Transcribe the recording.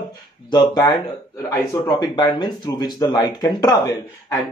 The band, isotropic band means through which the light can travel, and